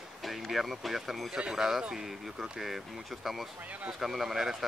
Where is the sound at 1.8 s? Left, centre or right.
Centre.